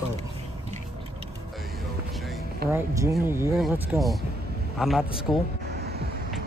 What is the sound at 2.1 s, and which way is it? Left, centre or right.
Music, centre.